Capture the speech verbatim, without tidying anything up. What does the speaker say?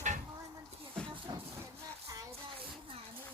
น้อยมันเขียนก็เขียนว่าขายได้อีหานี่